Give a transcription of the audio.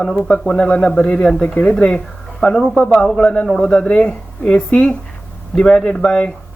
ಅನುರೂಪ ಕೋನಗಳನ್ನು ಬರೀರಿ ಅಂತ ಕೇಳಿದರೆ, ಅನುರೂಪ ಬಾಹುಗಳನ್ನು ನೋಡೋದಾದರೆ AC divided by.